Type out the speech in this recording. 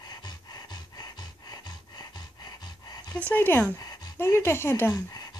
Just lay down. Lay your head down.